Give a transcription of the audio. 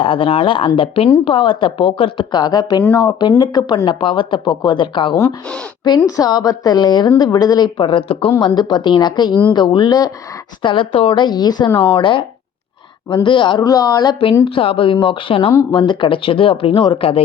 அதனால் அந்த பெண் பாவத்தை போக்குறதுக்காக, பெண்ணுக்கு பண்ண பாவத்தை போக்குவதற்காகவும் பெண் சாபத்திலிருந்து விடுதலை படுறதுக்கும் வந்து பார்த்திங்கனாக்கா இங்கே உள்ள ஸ்தலத்தோட ஈசனோட வந்து அருளால் பெண் சாப விமோக்ஷனம் வந்து கிடச்சிது அப்படின்னு ஒரு கதை.